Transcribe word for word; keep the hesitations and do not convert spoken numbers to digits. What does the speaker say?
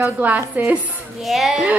Glasses. Yeah.